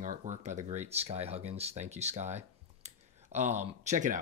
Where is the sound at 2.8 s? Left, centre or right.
Centre.